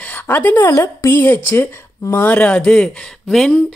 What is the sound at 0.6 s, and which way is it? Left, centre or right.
Speech, left.